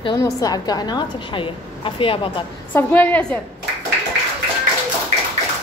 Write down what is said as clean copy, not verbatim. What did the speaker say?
يلا نوصل على الكائنات الحية. عافية يا بطل. صفقوا يا زين.